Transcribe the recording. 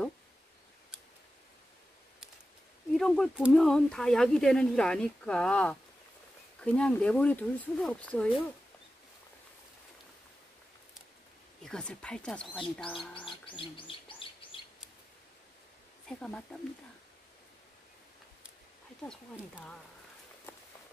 이런 걸 보면 다 약이 되는 줄 아니까 그냥 내버려 둘 수가 없어요. 이것을 팔자소간이다 그러는 겁니다. 새가 맞답니다. 팔자소간이다.